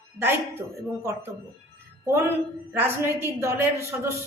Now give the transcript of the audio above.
দায়িত্ব এবং কর্তব্য। কোন রাজনৈতিক দলের সদস্য।